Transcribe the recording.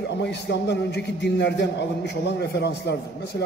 Ama İslam'dan önceki dinlerden alınmış olan referanslardır. Mesela